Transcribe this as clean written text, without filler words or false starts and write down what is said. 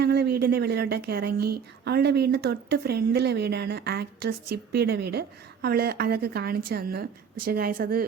ഞങ്ങൾ വീടിന്റെ വെളിയിലോട്ടൊക്കെ ഇറങ്ങി. അവളുടെ വീടിന് തൊട്ട് ഫ്രണ്ടിലെ വീടാണ് ആക്ട്രസ് ചിപ്പിയുടെ വീട്. അവൾ അതൊക്കെ കാണിച്ചു തന്നു. പക്ഷേ ഗായ്സ്, അത്